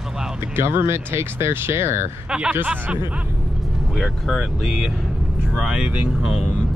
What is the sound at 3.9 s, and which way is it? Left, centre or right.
Speech, centre.